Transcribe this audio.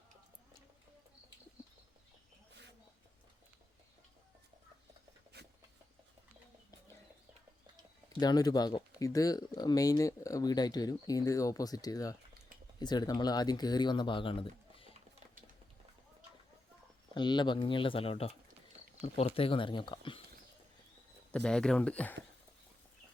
ഇതാണൊരു ഭാഗം. ഇത് മെയിൻ വീടായിട്ട് വരും. ഇതിന്റെ ഓപ്പോസിറ്റ് ഇതാ ഈ സൈഡ് നമ്മൾ ആദ്യം കയറി വന്ന ഭാഗമാണിത്. നല്ല ഭംഗിയുള്ള സ്ഥലം കേട്ടോ. നമ്മൾ പുറത്തേക്കൊന്ന് ഇറങ്ങി നോക്കാം. ഇത് ബാക്ക്ഗ്രൗണ്ട്.